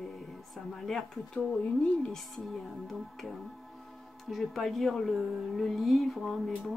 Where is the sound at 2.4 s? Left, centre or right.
Centre.